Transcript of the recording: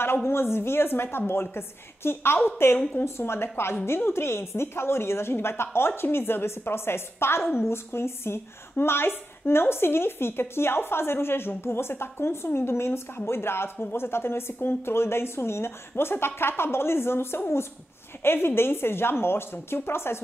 Algumas vias metabólicas que, ao ter um consumo adequado de nutrientes, de calorias, a gente vai estar otimizando esse processo para o músculo em si, mas não significa que ao fazer o jejum, por você estar consumindo menos carboidratos, por você estar tendo esse controle da insulina, você está catabolizando o seu músculo. Evidências já mostram que o processo